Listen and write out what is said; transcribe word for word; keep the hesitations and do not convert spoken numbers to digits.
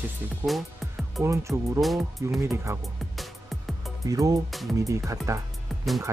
수 있고, 오른쪽으로 육 밀리미터 가고 위로 이 밀리미터 갔다는.